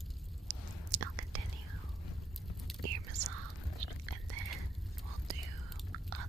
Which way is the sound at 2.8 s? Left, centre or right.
Right.